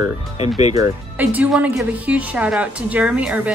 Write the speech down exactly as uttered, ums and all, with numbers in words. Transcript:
And bigger. I do want to give a huge shout out to Jeremy Urban.